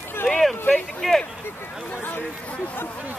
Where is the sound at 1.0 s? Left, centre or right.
Centre.